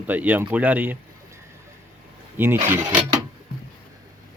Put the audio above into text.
І ампулярії, і не тільки.